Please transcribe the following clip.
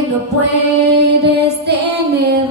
No puedes tener.